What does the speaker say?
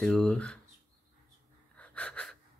Doeg.